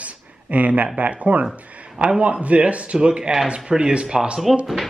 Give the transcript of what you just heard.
and that back corner. I want this to look as pretty as possible.